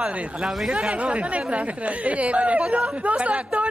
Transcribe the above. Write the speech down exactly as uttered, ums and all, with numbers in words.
La Son extras, son extras. Eh, Dos actores.